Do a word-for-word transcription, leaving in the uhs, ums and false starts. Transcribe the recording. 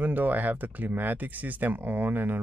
Even though I have the climatic system on and a